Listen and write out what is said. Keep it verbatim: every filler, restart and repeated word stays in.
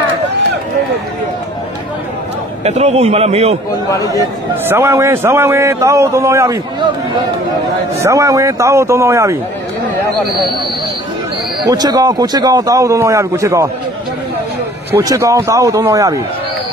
အဲသူတို့ကိုယူမလားမေးအောင်ဇဝိုင်းဝင်းဇဝိုင်းဝင်းတားကိုသုံးသောင်းရပြီဇဝိုင်းဝင်းတားကိုသုံးသောင်းရပြီကိုချစ်ကောင်းကိုချစ်ကောင်းတားကိုသုံးသောင်းရပြီကိုချစ်ကောင်းကိုချစ်ကောင်းတားကိုသုံးသောင်းရပြီ။